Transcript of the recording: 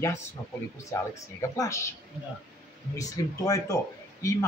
Jasno koliko se Aleks njega plaši. Da. Mislim, to je to. Ima.